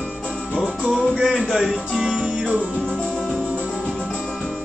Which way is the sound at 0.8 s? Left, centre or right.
Centre.